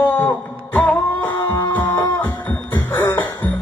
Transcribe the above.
โอ้